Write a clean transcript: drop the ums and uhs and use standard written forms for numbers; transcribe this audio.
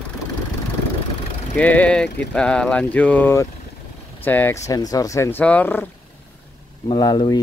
Oke, kita lanjut cek sensor-sensor melalui